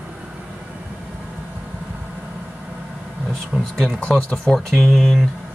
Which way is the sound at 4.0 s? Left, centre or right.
Left.